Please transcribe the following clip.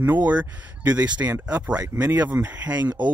Nor do they stand upright. Many of them hang over.